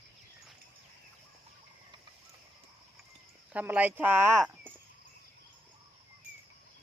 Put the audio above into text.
ทำอะไรช้า